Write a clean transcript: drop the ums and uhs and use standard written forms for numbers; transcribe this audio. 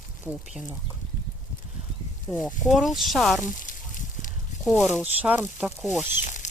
Пуп'янок. О, Coral Charm. Coral Charm також.